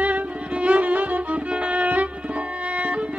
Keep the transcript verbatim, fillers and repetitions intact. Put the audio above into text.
(no speech)